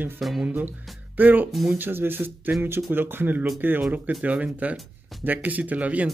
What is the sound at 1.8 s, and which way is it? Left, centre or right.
Speech, right.